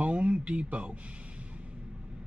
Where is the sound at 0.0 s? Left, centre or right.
Right.